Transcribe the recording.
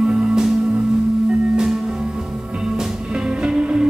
(no speech)